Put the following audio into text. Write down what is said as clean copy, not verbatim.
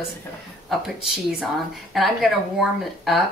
I'll put cheese on, and I'm going to warm it up.